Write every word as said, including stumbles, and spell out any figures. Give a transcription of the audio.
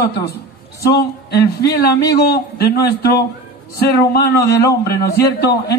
Otros son el fiel amigo de nuestro ser humano, del hombre, ¿no es cierto?